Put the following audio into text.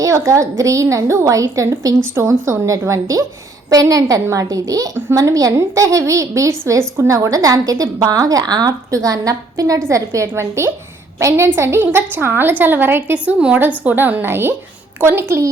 ఒక green and white and pink stones ఉన్నటువంటి pendant అనమాట ఇది. మనం ఎంత హెవీ బీడ్స్ వేసుకున్నా కూడా దానికైతే బాగా ఆప్ట్గా నప్పినట్టు సరిపోయేటువంటి పెండెంట్స్ అండి. ఇంకా చాలా చాలా వెరైటీస్ మోడల్స్ కూడా ఉన్నాయి. కొన్ని.